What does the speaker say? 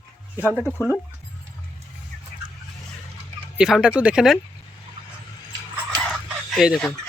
এই ফার্মটা একটু খুলুন, এই ফার্মটা একটু দেখে নেন। এই দেখুন।